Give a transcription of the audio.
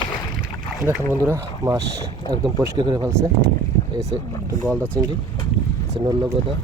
দেখেন বন্ধুরা, মাছ একদম পরিষ্কার করে ফেলছে। এই যে গলদা চিংড়ি, নল্লগদা।